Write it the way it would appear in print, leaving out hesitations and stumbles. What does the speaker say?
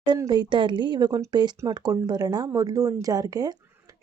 Mutton ಬೇಯ್ತಾ ಇರಲಿ. ಇವಾಗ ಒಂದು ಪೇಸ್ಟ್ ಮಾಡ್ಕೊಂಡು ಬರೋಣ. ಮೊದಲು ಒಂದು ಜಾರ್ಗೆ.